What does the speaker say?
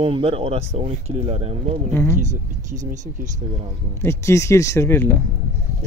11 orasida 12liklari ham bor. Buni 200 ming so'm kelishtirib beramiz buni. 200 kelishtirib beriladi.